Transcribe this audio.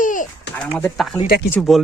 আর আমাদের টাকলিটা কিছু বল।